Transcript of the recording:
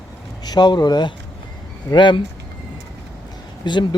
Chevrolet, Ram, bizim.